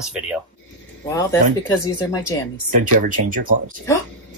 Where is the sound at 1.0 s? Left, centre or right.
Centre.